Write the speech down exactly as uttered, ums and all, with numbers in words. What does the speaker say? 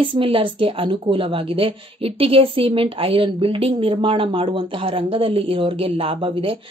ಮಿಲ್ಲರ್ಸ್ಗೆ ಅನುಕೂಲವಾಗಿದೆ. ಇಟ್ಟಿಗೆ, cement, iron, building ನಿರ್ಮಾಣ ಮಾಡುವಂತಹ ರಂಗದಲ್ಲಿ ಇರೋರಿಗೆ ಲಾಭವಿದೆ.